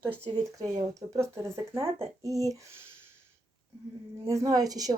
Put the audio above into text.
Хтось відкриє, от ви просто ризикнете і, не знаючи, що.